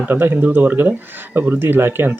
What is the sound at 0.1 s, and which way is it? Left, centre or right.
Speech, right.